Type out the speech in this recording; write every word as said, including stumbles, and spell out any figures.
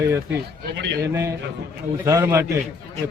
હતી, એને ઉદ્ધાર માટે એ.